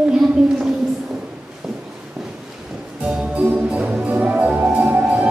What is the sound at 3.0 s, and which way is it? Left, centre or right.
Music, centre.